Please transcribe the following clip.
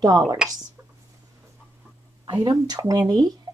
Item 20.